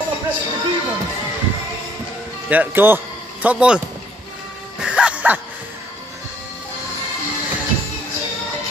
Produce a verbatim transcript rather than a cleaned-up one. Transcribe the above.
Yeah, go. Top ball.